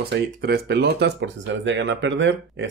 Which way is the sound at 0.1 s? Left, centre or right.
Right.